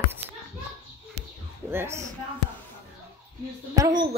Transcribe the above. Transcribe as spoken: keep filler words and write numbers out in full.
This. Got a whole